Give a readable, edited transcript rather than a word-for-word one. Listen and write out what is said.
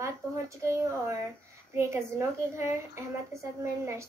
पहुंच गई हूँ और अपने कज़नों के घर अहमद के साथ मैंने नाश्ता।